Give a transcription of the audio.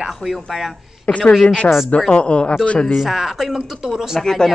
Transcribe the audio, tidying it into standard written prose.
Ako yung parang in a way, Experiensyado. Expert Oo, actually. dun sa, ako yung magtuturo sa Nakita kanya.